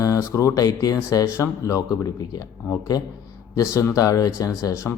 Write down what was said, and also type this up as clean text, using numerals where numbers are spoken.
Screw tight ചെയ്തതിന് ശേഷം lock പിടിപ്പിക്കുക. ഓക്കെ, ജസ്റ്റ് ഒന്ന് താഴെ വെച്ചതിന് ശേഷം.